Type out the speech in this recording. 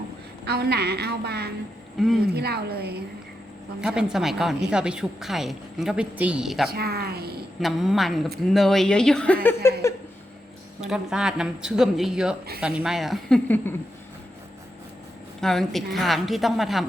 เอาหนาเอาบางอยู่ที่เราเลย ถ้าเป็นสมัยก่อนพี่จะเอาไปชุบไข่มันก็ไปจี่กับ ใช่ น้ำมันกับเนยเยอะ ใช่ใช่ ๆก็ราดน้ำเชื่อมเยอะๆ ตอนนี้ไม่แล้ว เรายังติดค้างที่ต้องมาทำ